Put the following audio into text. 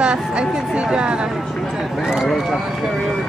I can see Jonna.